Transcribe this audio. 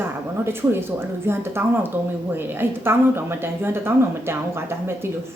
တာပေါ့နော်တချို့တွေဆိုအဲ့လိုယွမ်1000လောက်သုံးပြီးဝယ်တယ်အဲ့1000လောက်တောင်မတန်ယွမ်1000တောင်မတန်အောင်ကဒါပေမဲ့ဒီလို။